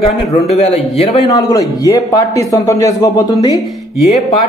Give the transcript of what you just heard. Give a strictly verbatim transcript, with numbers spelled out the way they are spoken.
కానీ రెండు వేల ఇరవై నాలుగులో ఏ పార్టీ సొంతం చేసుకోబోతుంది, ఏ పార్టీ?